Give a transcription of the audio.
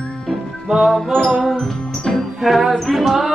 Mama, happy Mama.